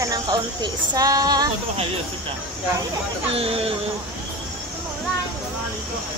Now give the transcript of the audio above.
Ng kaunti sa.